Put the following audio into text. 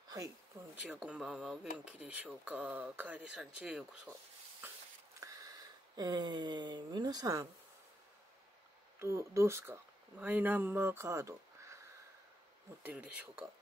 はい、こんにちは、こんばんは。お元気でしょうか。楓さんちへようこそ。皆さん、どうすか？マイナンバーカード持ってるでしょうか？